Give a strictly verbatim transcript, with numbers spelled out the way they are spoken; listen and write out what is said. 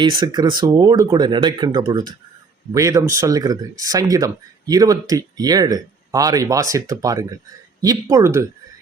இயேசு கிறிஸ்துவோடு கூட நடக்கின்ற பொழுது வேதம் சொல்லுகிறது. சங்கீதம் இருபத்தி ஏழு ஆறை வாசித்து பாருங்கள். இப்பொழுது.